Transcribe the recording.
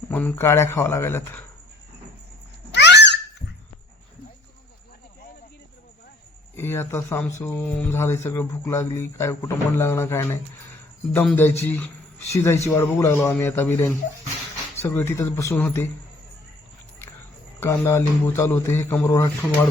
म्हणून काळ्या खावा लागायल्यात. हे आता सामसूम झालंय सगळं, भूक लागली, काय कुठं मन लागणार काय नाही. दम द्यायची, शिजायची वाट बघू लागलो आम्ही आता बिर्याणी. सगळे तिथंच बसून होते, कांदा लिंबू चालू होते. हे कमरेवर हात ठेवून वाट.